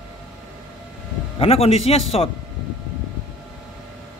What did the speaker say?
Karena kondisinya short.